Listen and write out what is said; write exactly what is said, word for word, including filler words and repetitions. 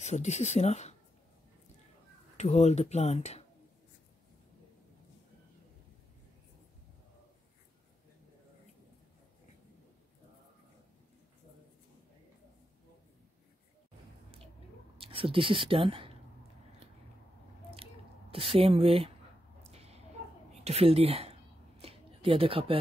So this is enough to hold the plant. So this is done. The same way to fill the, the other cup.